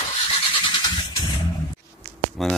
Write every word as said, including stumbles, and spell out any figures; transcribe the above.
Mana.